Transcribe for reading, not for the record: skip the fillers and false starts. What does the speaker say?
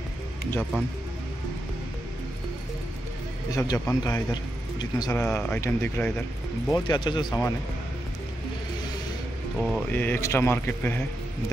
Japan, ये सब Japan का है। इधर जितना सारा आइटम दिख रहा है इधर बहुत ही अच्छा अच्छा सामान है। तो ये एक्स्ट्रा मार्केट पे है।